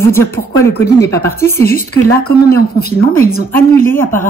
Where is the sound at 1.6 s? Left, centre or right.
Left.